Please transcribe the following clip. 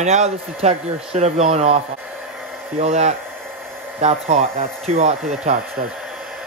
Now this detector should have gone off. Feel that? That's hot. That's too hot to the touch. That's